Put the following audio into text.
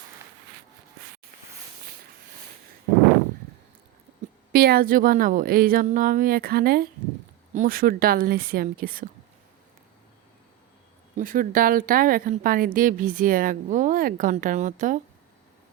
পেঁয়াজু বানাবো, এই জন্য আমি এখানে মুসুর ডাল নিছি। আমি কিছু মুসুর ডালটা এখন পানি দিয়ে ভিজিয়ে রাখবো 1 ঘন্টার মতো।